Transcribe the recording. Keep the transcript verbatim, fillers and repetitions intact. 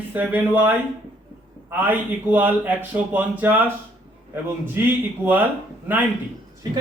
Seven Y, I equal একশো পঞ্চাশ এবং জি ইকুয়াল নাইনটি।